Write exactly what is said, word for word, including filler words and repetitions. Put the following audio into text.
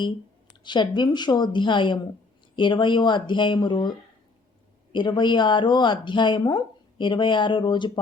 షడ్వింశోధ్యాయము, ఇరవయో అధ్యాయము రో ఇరవై ఆరో అధ్యాయము ఇరవై ఆరో రోజు.